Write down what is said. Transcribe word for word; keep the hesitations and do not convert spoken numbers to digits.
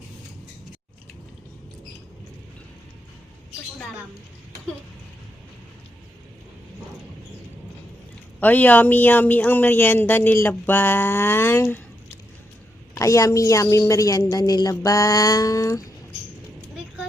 Push bam. Oh, yummy, yummy ang merienda nila ba? Ay, yummy, yummy merienda nila ba? Because